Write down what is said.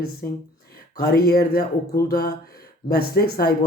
Kariyerde, okulda, meslek sahibi.